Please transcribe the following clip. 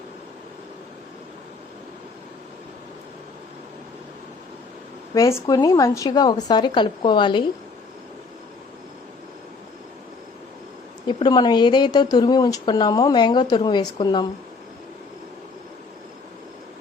వేసుకుని మంచిగా ఒకసారి కలుపుకోవాలి. ఇప్పుడు మనం ఏదైతే తురిమి ఉంచుకున్నామో మ్యాంగో తురుము వేసుకుందాం.